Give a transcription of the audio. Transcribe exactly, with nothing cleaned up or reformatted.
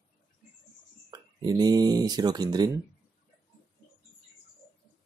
Ini Sirogindrin.